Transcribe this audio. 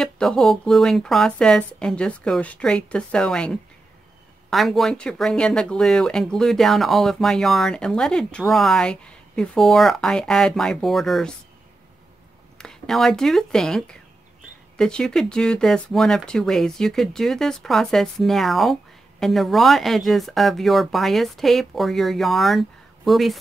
Skip the whole gluing process and just go straight to sewing. I'm going to bring in the glue and glue down all of my yarn and let it dry before I add my borders. Now I do think that you could do this one of two ways. You could do this process now, and the raw edges of your bias tape or your yarn will be